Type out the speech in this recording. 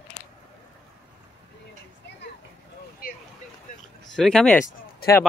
Celine, come here. Tell.